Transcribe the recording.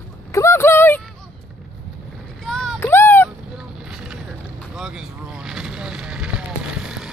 Come on, Chloe. Come on. Logan's ruining it.